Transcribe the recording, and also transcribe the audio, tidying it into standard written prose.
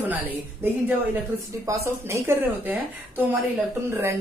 बना लेगी। लेकिन जब electricity pass out नहीं कर रहे होते हैं तो हमारे इलेक्ट्रॉन।